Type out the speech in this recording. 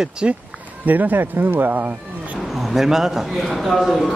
겠지? 네, 이런 생각이 드는 거야. 멜만하다.